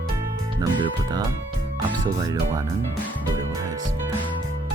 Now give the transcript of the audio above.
남들보다 앞서가려고 하는 노력을 하였습니다.